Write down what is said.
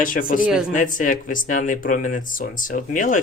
Серйозно. Посміхнеться, як весняний промінець сонця. От мелочь.